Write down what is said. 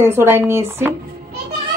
Sensodyne নিয়ে এসেছি।